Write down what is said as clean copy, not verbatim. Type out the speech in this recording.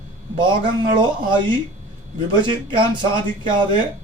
ഭാഗങ്ങളോ ആയി വിഭജിക്കാൻ സാധിക്കാതെ.